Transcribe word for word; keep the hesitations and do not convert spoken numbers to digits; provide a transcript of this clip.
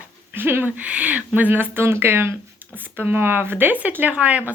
Ми, ми з Настункою спимо в десять, лягаємо.